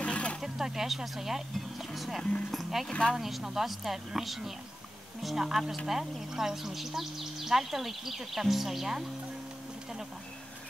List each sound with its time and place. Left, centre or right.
0.0 s a sound: left
0.4 s music: centre
2.5 s a woman's voice: centre
2.9 s speech: left
3.2 s a woman's voice: centre